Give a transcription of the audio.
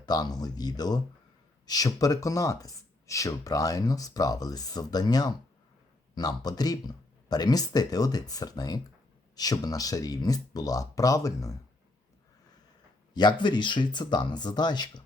Даного відео, щоб переконатись, що ви правильно справились з завданням. Нам потрібно перемістити один сірник, щоб наша рівність була правильною. Як вирішується дана задачка?